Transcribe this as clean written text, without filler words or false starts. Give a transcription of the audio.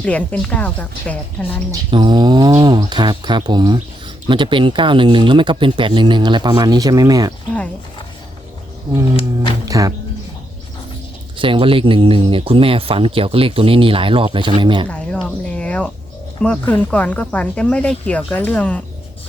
ปลี่ยนเป็น9กับ8เท่านั้นแหละ อ๋อครับครับผม มันจะเป็น911หรือไม่ก็เป็น811อะไรประมาณนี้ใช่ไหมแม่ ใช่ อืมครับ แสดงว่าเลข11เนี่ยคุณแม่ฝันเกี่ยวกับเลขตัวนี้นี่หลายรอบเลยใช่ไหมแม่ หลายรอบแล้ว เมื่อคืนก่อนก็ฝันแต่ไม่ได้เกี่ยวกับเรื่อง